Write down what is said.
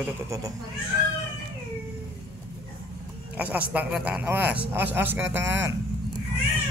Tuh, tuh, tuh, tuh. Awas, awas, kena tangan, awas, awas, awas kena tangan.